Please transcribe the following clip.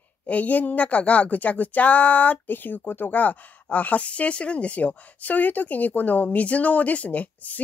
家の中がぐちゃぐちゃっていうことが発生するんですよ。そういう時にこの水のうですね。